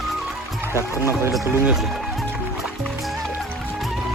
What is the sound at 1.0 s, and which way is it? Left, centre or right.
Speech, right.